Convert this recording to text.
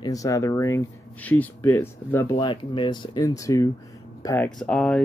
Inside the ring, she spits the black mist into Pac's eyes.